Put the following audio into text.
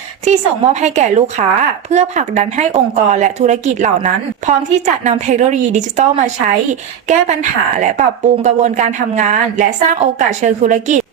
ที่ส่งมอบให้แก่ลูกค้า เพื่อผลักดันให้องค์กรและธุรกิจเหล่านั้น พร้อมที่จะนำเทคโนโลยีดิจิทัลมาใช้ แก้ปัญหาและปรับปรุงกระบวนการทำงาน และสร้างโอกาสเชิงธุรกิจ